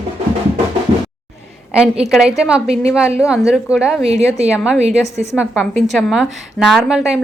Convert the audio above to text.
And ఇక్కడైతే మా పిన్ని వాళ్ళు అందరూ కూడా వీడియో తీయమ్మా, వీడియోస్ తీసి మాకు పంపించమ్మా, నార్మల్ టైం.